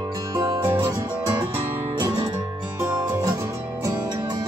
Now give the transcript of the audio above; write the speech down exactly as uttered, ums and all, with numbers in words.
(no speech)